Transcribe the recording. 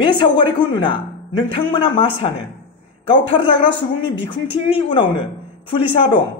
बे सावगारिखौ नुना नोंथांमोना मा सानो? गावथारजाग्रा सुबुंनि बिखुंथिंनि उनावनो पुलिसा दं।